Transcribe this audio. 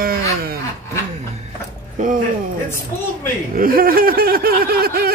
It spooled me.